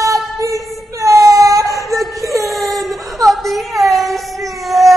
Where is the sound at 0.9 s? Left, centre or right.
Right.